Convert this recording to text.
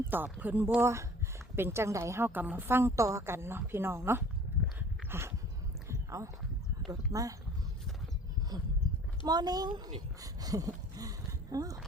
ตอบเพิ่นบ่เป็นจังใดเฮาก็มาฟังต่อกันเนาะพี่น้องเนาะ ค่ะ เอา รถมา Morning.